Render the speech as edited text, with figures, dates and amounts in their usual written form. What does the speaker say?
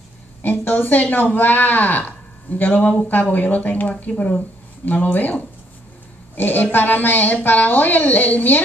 Entonces nos va, yo lo voy a buscar porque yo lo tengo aquí, pero no lo veo. Para hoy, el miércoles.